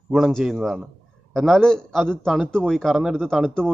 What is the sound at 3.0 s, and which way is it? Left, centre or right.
Speech, centre.